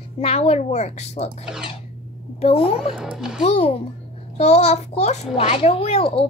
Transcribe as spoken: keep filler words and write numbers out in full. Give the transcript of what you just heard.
Now it works. Look. Boom, boom. So of course Rider will